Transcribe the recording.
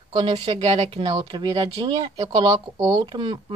Quando eu chegar aqui na outra viradinha, eu coloco outro.